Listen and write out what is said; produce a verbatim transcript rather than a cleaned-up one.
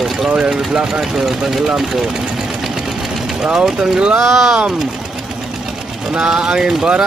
Perahu yang di belakang tuh tenggelam tuh. Perahu tenggelam. Kena angin barat.